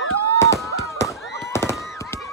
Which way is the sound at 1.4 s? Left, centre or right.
Centre.